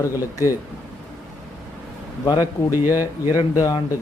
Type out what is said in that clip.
அவர்களுக்கு வரக்கூடிய 2 ஆண்டு.